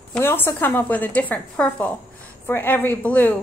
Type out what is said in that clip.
We also come up with a different purple for every blue.